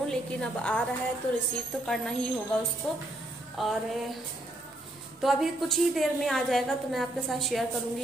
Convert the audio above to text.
लेकिन अब आ रहा है तो रिसीव तो करना ही होगा उसको। और तो अभी कुछ ही देर में आ जाएगा तो मैं आपके साथ शेयर करूँगी।